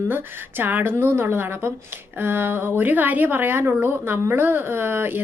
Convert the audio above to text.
ചാടുന്നു എന്നുള്ളതാണ്. അപ്പം ഒരു കാര്യം പറയാനുള്ളൂ, നമ്മൾ.